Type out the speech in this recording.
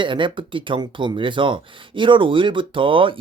NFT 경품. 그래서 1월 5일부터